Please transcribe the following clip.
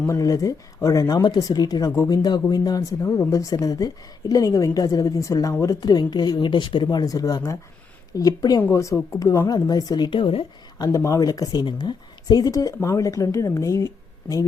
ரொம்ப நல்லது. அவரோட நாமத்தை சொல்லிட்டு நான் கோவிந்தா கோவிந்தான்னு சொன்னாலும் ரொம்ப சிறந்தது. இல்லை நீங்கள் வெங்கடாஜலபதினு சொல்லலாம். ஒருத்தர் வெங்கடேஷ் பெருமாள்னு சொல்லுவாங்க. எப்படி அவங்க கூப்பிடுவாங்க அந்த மாதிரி சொல்லிவிட்டு ஒரு அந்த மாவிளக்கை செய்யணுங்க. செய்துட்டு மாவிளக்கில் வந்துட்டு நம்ம நெய்.